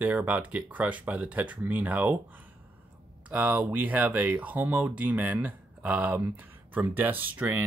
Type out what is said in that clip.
They're about to get crushed by the Tetrimino. We have a Homo Demon from Death